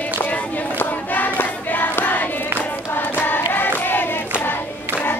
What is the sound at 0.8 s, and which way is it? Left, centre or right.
Choir, left.